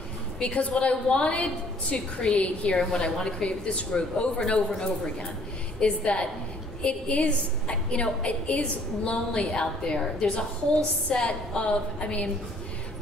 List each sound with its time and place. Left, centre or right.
0.4 s a woman's voice: left
2.8 s a woman's voice: centre
5.8 s a woman's voice: left